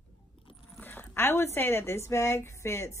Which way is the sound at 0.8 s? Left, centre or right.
Left.